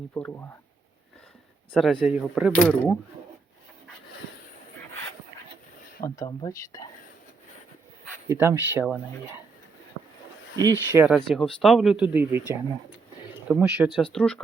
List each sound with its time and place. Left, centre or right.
0.1 s speech: centre
1.7 s speech: centre
6.1 s speech: centre
8.3 s speech: centre
10.6 s speech: centre
13.5 s speech: centre